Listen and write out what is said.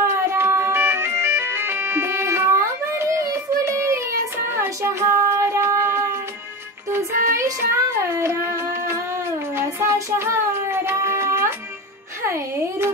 देहावरी फुले असा शहारा, तुझा इशारा असा शहारा. हाय.